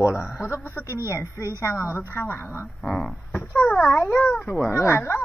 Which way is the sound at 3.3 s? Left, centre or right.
Left.